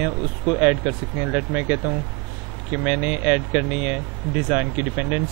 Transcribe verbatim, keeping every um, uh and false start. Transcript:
उसको ऐड कर सकते हैं। लेट मैं कहता हूँ कि मैंने ऐड करनी है डिज़ाइन की डिपेंडेंसी।